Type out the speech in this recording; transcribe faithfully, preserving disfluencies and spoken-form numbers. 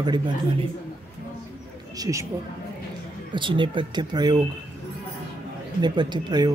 પાઘડી બાંધવાની શીશ પર. પછી નેપથ્ય પ્રયોગ, નેપથ્ય પ્રયોગ.